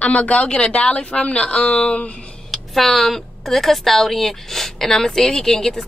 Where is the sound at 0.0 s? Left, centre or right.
Left.